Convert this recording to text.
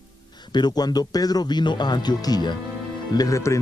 Pero cuando Pedro vino a Antioquía, le reprendió.